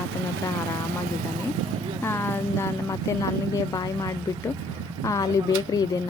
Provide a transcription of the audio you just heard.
ತಾತನ ಹತ್ರ ಆರಾಮಾಗಿದ್ದಾನೆ. ನಾನು ಮತ್ತು ನನಗೆ ಬಾಯ್ ಮಾಡಿಬಿಟ್ಟು ಅಲ್ಲಿ ಬೇಕ್ರಿ ಇದೆ.